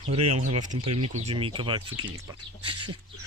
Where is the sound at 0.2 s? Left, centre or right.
Right.